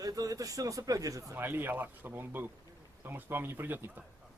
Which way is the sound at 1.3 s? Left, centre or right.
Right.